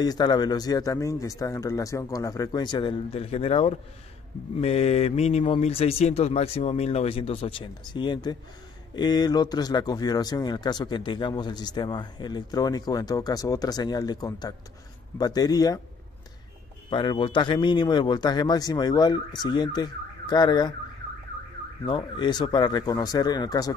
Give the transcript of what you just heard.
Ahí está la velocidad también, que está en relación con la frecuencia del generador. Mínimo 1600, máximo 1980. Siguiente. El otro es la configuración en el caso que tengamos el sistema electrónico, en todo caso otra señal de contacto. Batería para el voltaje mínimo y el voltaje máximo igual. Siguiente, carga, ¿no? Eso para reconocer en el caso